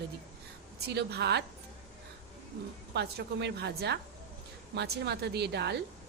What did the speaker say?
দিই। ছিল ভাত, 5 রকমের ভাজা, মাছের মাথা দিয়ে ডাল।